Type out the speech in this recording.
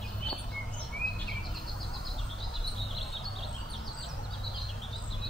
(no speech)